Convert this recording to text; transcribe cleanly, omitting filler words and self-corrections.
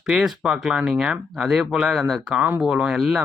Base பார்க்கலாம் நீங்கள். அதே போல் அந்த காம்போலம் எல்லாம்.